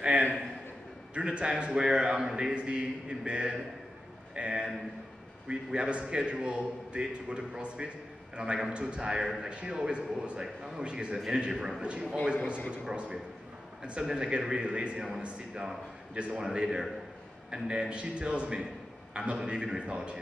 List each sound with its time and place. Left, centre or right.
0.0 s a sound: centre
1.1 s a man's voice: centre
12.8 s a man's voice: centre